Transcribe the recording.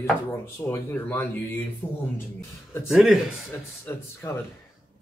Used the wrong saw. He didn't remind you. You informed me. Really? It's covered.